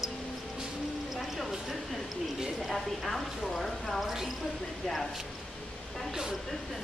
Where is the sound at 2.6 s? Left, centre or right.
Centre.